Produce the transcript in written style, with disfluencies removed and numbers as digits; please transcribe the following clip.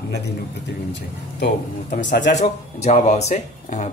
નદીનું પ્રતિબિંબ છે. તો તમે સાચા છો, જવાબ આવશે.